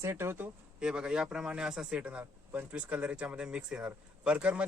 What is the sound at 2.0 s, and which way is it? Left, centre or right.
Speech, right.